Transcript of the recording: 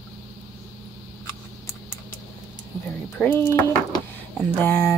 Very pretty. And then